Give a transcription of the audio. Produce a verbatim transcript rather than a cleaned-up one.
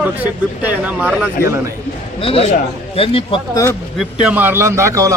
भक्षक बिबट्या आहे ना मारलाच गेला नाही. नाही नाही, त्यांनी फक्त बिबट्या मारला आणि दाखवला.